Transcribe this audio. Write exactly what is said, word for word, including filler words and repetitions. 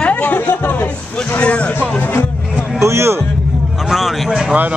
Who you? I'm Ronnie. Right.